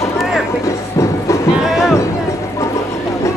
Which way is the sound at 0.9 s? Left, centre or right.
Left.